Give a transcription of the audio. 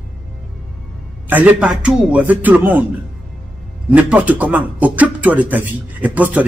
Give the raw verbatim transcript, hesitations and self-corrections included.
Aller partout avec tout le monde. N'importe comment. Occupe-toi de ta vie et pose-toi des